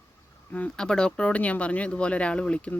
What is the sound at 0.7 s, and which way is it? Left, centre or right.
Speech, centre.